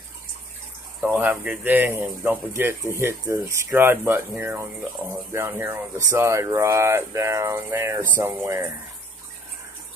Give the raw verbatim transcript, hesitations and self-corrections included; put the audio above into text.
Y'all have a good day, and don't forget to hit the subscribe button here on the, uh, down here on the side, right down there somewhere.